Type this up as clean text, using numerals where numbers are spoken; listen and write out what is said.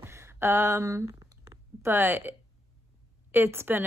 But it's been